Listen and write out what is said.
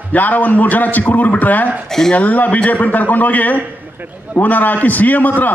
ಯಾರೋ ಒಂದ್ 3 ಜನ ಚಿಕ್ಕ ಹುಡುಗರು ಬಿಟ್ರೆ ಎಲ್ಲ ಬಿಜೆಪಿ ಕರ್ಕೊಂಡೋಗಿ ಹೂನಾರ ಹಾಕಿ CM ಹತ್ರ.